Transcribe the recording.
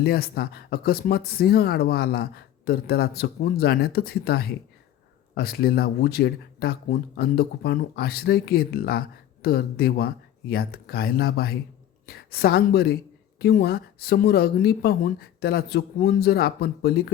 असता अकस्मात सिंह आडवा आला तर त्याला चकवून जाण्यातच हित आहे. असलेला उजेड टाकून अंधकूपाणू आश्रय केला तर देवा यात काय लाभ आहे, सांग बरे. किंवा समोर अग्नी पाहून त्याला चुकवून जर आपण पलीकडे.